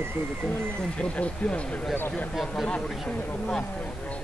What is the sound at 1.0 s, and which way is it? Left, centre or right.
Speech, left.